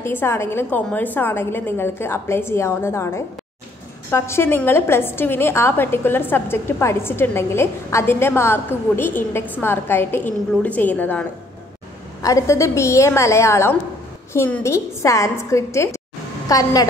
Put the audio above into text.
ആണെങ്കിലും കൊമേഴ്സ് ആണെങ്കിലും നിങ്ങൾക്ക് അപ്ലൈ ചെയ്യാവുന്നതാണ്. പക്ഷേ നിങ്ങൾ പ്ലസ് ടുവിന് ആ പെർട്ടിക്കുലർ സബ്ജക്റ്റ് പഠിച്ചിട്ടുണ്ടെങ്കിൽ അതിന്റെ മാർക്ക് കൂടി ഇൻഡെക്സ് മാർക്കായിട്ട് ഇൻക്ലൂഡ് ചെയ്യുന്നതാണ്. അടുത്തത് BA Malayalam, Hindi, Sanskrit, Kannada.